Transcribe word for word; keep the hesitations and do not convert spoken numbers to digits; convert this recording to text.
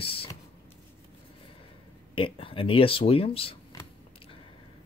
Aeneas Williams.